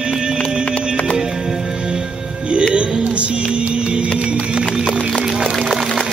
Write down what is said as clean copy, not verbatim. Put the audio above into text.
眼睛。